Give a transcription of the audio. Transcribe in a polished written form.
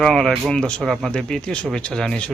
আসসালামু আলাইকুম দর্শক, আপনাদের প্রীতি ও শুভেচ্ছা জানিয়ে শুরু